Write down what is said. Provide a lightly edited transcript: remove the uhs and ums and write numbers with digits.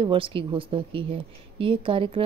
वर्ष की घोषणा की है। ये कार्यक्रम।